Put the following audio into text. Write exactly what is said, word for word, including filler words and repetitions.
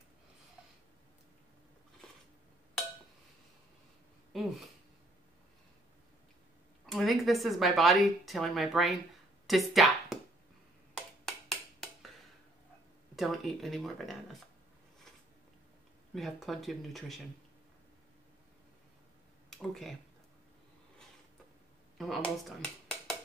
Mm. I think this is my body telling my brain to stop. Don't eat any more bananas. We have plenty of nutrition. Okay. I'm almost done.